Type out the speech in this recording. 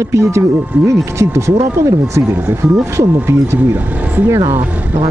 PHV、お、上にきちんとソーラーパネルもついてるぜ。フルオプションの PHV だ。すげえな。なか